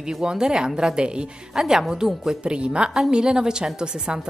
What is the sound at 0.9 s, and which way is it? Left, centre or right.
Speech, right.